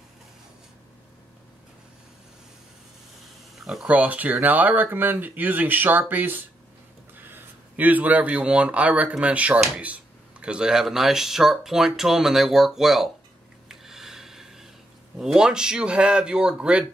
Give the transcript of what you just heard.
Across here. Now I recommend using Sharpies. Use whatever you want. I recommend Sharpies because they have a nice sharp point to them and they work well. Once you have your grid